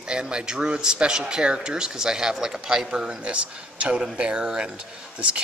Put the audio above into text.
And my druid special characters, because I have like a Piper and this Totem Bearer and this.